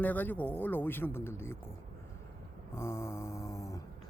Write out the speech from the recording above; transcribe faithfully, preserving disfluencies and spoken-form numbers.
해가지고 올라오시는 분들도 있고, 어,